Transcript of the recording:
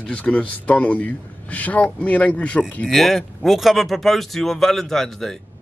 Just going to stun on you. Shout me an angry shopkeeper. Yeah, we'll come and propose to you on Valentine's Day.